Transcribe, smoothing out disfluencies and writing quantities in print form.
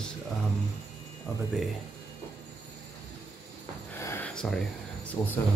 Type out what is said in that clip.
Over there. Sorry, it's also